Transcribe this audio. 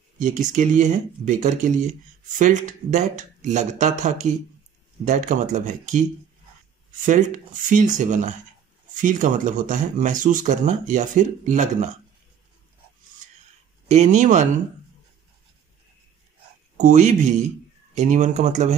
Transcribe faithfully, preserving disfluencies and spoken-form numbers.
ये किसके लिए है? बेकर के लिए। फेल्ट that लगता था कि, दैट का मतलब है कि, फेल्ट फील से बना है, फील का मतलब होता है महसूस करना या फिर लगना। एनीवन कोई भी, एनीवन का मतलब है।